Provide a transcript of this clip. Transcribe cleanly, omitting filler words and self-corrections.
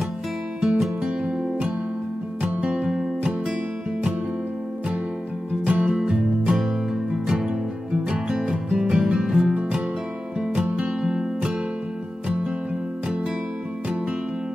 (no speech)